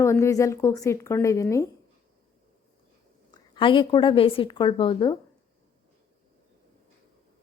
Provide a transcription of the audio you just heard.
ಒಂದು ವಿಸಲ್ ಕೂಗಿಸಿ ಇಟ್ಕೊಂಡಿದ್ದೀನಿ. ಹಾಗೆ ಕೂಡ ಬೇಯಿಸಿ ಇಟ್ಕೊಳ್ಬೋದು.